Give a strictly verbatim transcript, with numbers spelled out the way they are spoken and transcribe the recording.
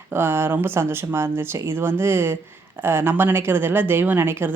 ரொம்ப சந்தோஷமாக இருந்துச்சு. இது வந்து நம்ம நினைக்கிறது இல்லை, தெய்வம் நினைக்கிறது.